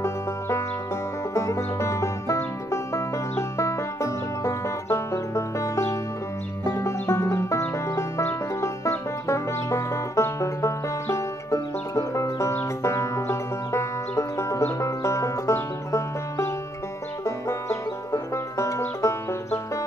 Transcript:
(no speech)